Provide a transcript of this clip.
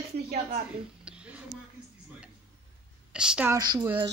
Jetzt nicht erraten. Starschuhe.